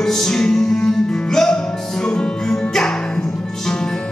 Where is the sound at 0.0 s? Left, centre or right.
Centre.